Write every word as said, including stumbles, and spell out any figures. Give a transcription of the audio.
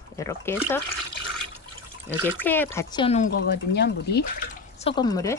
이렇게 해서 여기 체에 받쳐 놓은 거거든요. 물이, 소금물을.